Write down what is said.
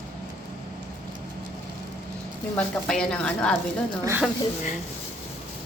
May marka pa yan ng ano, Avelon, no?